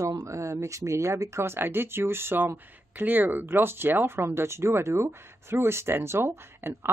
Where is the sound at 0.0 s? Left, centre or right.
Right.